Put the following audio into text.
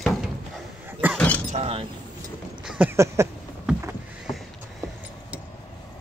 This is time.